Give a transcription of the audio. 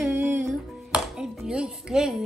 And blue.